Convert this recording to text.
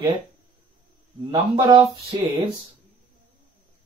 Number of shares.